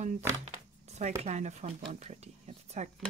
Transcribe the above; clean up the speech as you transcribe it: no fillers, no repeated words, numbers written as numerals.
Und zwei kleine von Born Pretty. Jetzt zeigt mir.